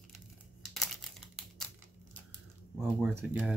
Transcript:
Well worth it, guys.